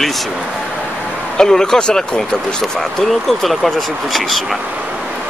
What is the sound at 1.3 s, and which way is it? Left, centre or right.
Speech, centre.